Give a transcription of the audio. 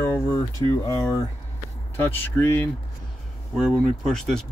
Over to our touch screen, where when we push this